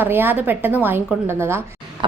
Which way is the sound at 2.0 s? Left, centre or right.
Right.